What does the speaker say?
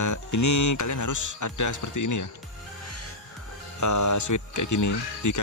Ini kalian harus ada seperti ini ya, switch kayak gini.